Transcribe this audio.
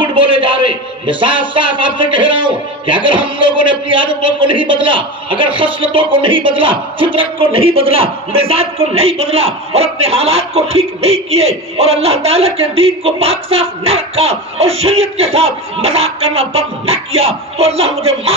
बोले जा रहे। मैं साफ साफ आपसे कह रहा हूं कि अगर हम लोगों ने अपनी आदतों को नहीं बदला, अगर खसलतों को नहीं बदला, फितरत को नहीं बदला, मिजाज को नहीं बदला और अपने हालात को ठीक नहीं किए और अल्लाह ताला के दीन को पाक साफ न रखा और शरीयत के साथ मजाक करना बंद न किया, तो अल्लाह मुझे।